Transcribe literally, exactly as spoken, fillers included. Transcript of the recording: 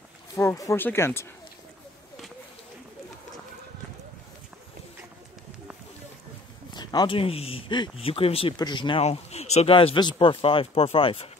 For four seconds. I don't think you, you can even see pictures now. So guys, this is part five. Part five.